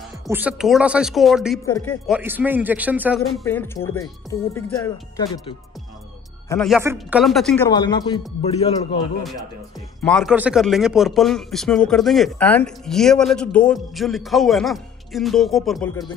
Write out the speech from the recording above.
उससे थोड़ा सा इसको और डीप करके और इसमें इंजेक्शन से अगर हम पेंट छोड़ दें तो वो टिक जाएगा, क्या कहते हो, है ना? या फिर कलम टचिंग करवा लेना, कोई बढ़िया लड़का हो तो मार्कर से कर लेंगे, पर्पल इसमें वो कर देंगे। एंड ये वाले जो दो जो लिखा हुआ है ना, इन दो को पर्पल कर देंगे।